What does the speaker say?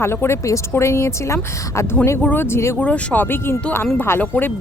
ভালো করে পেস্ট করে নিয়েছিলাম। আর ধনে গুঁড়ো, জিরে গুঁড়ো সবই কিন্তু আমি ভালো করে।